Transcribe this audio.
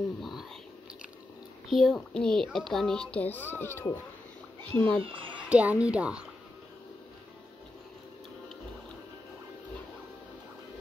Mal. Hier, nee, Edgar nicht, der ist echt hoch. Ich nehme mal der Nida.